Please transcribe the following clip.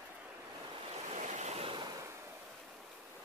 (no speech)